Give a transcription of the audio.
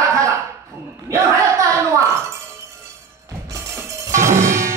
각하가 분명하였다 이놈아.